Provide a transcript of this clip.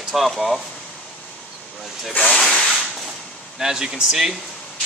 Top off. So go ahead and take off. And as you can see,